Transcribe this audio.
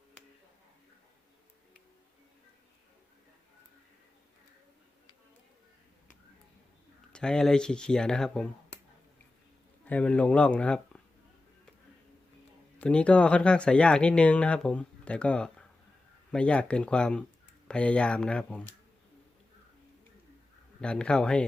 ใช้อะไรเขี่ยๆนะครับผม ให้มันลงร่องนะครับ ตัวนี้ก็ค่อนข้างใส่ยากนิดนึงนะครับผม แต่ก็ ไม่ยากเกินความพยายามนะครับผม ดันเข้าให้